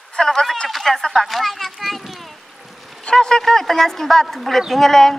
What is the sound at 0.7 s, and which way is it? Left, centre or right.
Speech, centre.